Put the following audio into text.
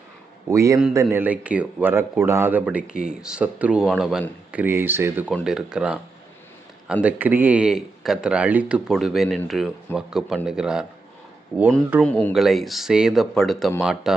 உயர்ந்த நிலைக்கு வரக்கூடாதபடிக்கு சத்ருவானவன் கிரியை செய்து கொண்டிருக்கிறான். அந்த கிரியையை கர்த்தர் அழித்து போடுவேன் என்று வாக்கு பண்ணுகிறார். ஒன்றும் உங்களை சேதப்படுத்த மாட்டார்.